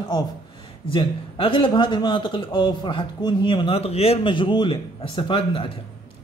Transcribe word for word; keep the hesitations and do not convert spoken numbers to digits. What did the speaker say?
Off. زين، أغلب هذه المناطق ال off راح تكون هي مناطق غير مشغولة، استفاد من عندها.